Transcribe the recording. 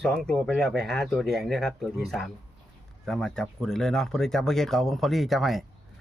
สองตัวไปแล้วไปหาตัวแดงด้วยครับ ตัวที่สาม สามารถจับคู่ได้เลยเนาะผู้ใดจับบ่เก่งเก่าเบิ่งพอลี่จับให้